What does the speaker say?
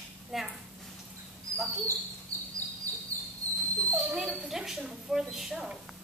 Now, Lucky? She made a prediction before the show.